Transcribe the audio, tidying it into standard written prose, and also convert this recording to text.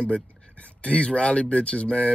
But these Raleigh bitches, man.